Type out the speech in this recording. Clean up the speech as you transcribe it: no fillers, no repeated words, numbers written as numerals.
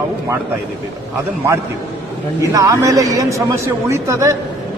ನಾವು ಮಾಡ್ತಾ ಇದ್ದೀವಿ, ಅದನ್ನ ಮಾಡ್ತೀವಿ. ಇನ್ನು ಆಮೇಲೆ ಏನ್ ಸಮಸ್ಯೆ ಉಳಿತದೆ.